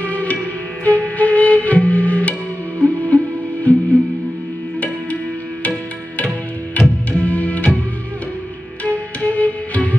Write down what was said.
(no speech)